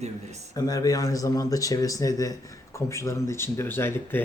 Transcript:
Diyebiliriz. Ömer Bey aynı zamanda çevresine de komşularının da içinde özellikle.